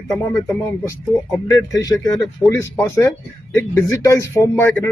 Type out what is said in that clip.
તમામે તમામ વસ્તુઓ અપડેટ થઈ શકે અને પોલીસ પાસે એક ડિજિટાઇઝ ફોર્મમાં એક.